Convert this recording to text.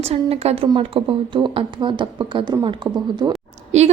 ಸಣ್ಣಕ್ಕಾದರೂ ಮಾಡ್ಕೋಬಹುದು ಅಥವಾ ದಪ್ಪಕ್ಕಾದರೂ ಮಾಡ್ಕೋಬಹುದು. ಈಗ.